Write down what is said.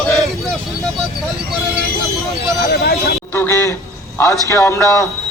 বিভিন্ন শূন্যপদ খালি করে পূরণ করার উদ্যোগে আজকে আমরা।